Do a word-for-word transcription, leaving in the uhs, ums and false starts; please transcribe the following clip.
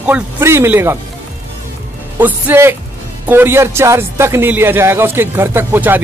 बिल्कुल फ्री मिलेगा, उससे कोरियर चार्ज तक नहीं लिया जाएगा, उसके घर तक पहुंचा।